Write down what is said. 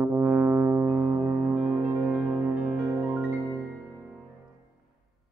(no speech)